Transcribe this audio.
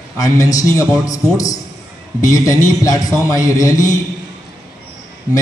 I'm mentioning about sports, be it any platform, I really